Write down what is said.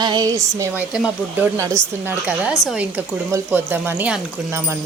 Guys, మేమైతే మా బుడ్డోడు నడుస్తున్నాడు కదా, సో ఇంకా కుడుములు పోద్దామని అనుకున్నాం.